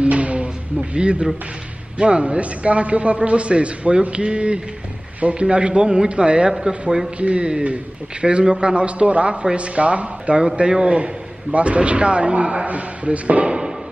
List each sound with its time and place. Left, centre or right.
0.0 s music: right
2.0 s a man's voice: right